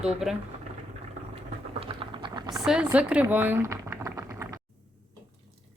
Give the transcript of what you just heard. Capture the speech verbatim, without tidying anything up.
Добре. Все, закриваю.